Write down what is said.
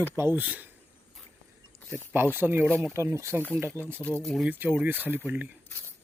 पाऊस, त्या पावसाने एवढा मोठा नुकसान करून टाकलं, सर्व उडवीच्या उडवीच खाली पडली.